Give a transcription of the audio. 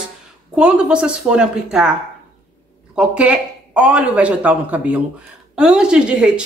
Quando vocês forem aplicar qualquer óleo vegetal no cabelo, antes de